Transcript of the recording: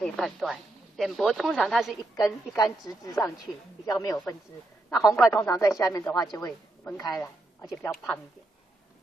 可以判断，扁柏通常它是一根一根直直上去，比较没有分支。那红桧通常在下面的话就会分开来，而且比较胖一点。